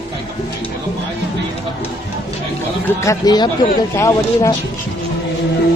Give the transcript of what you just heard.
คึกคักดีครับช่วงเช้าๆวันนี้นะ